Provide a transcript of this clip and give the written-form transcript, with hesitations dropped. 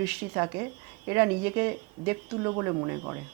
দৃষ্টি থাকে। এরা নিজেকে দেবতুল্য বলে মনে করে।